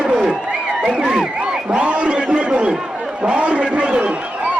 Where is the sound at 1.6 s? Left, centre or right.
Right.